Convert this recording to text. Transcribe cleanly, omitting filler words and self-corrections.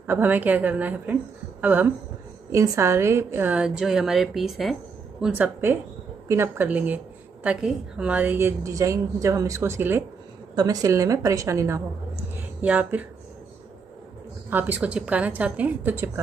अब हमें क्या करना है फ्रेंड, अब हम इन सारे जो हमारे पीस हैं उन सब पे पिन अप कर लेंगे, ताकि हमारे ये डिज़ाइन जब हम इसको सिले तो हमें सिलने में परेशानी ना हो। या फिर आप इसको चिपकाना चाहते हैं तो चिपका।